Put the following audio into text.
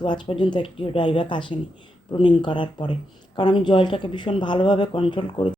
আজ পর্যন্ত একটিও ডাইব্যাক আসেনি প্রুনিং করার পরে, কারণ আমি জলটাকে ভীষণ ভালোভাবে কন্ট্রোল করে।